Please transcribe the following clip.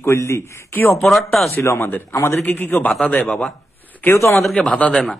করলি? কি অপরাধটা ছিল আমাদের? আমাদেরকে কি কেউ ভাতা দেয় বাবা? কেউ তো আমাদেরকে ভাতা দেয় না।